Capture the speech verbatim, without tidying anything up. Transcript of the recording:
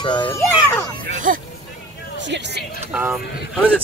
Try it. Yeah! Um, how does it